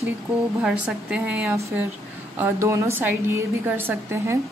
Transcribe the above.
को भर सकते हैं या फिर दोनों साइड ये भी कर सकते हैं।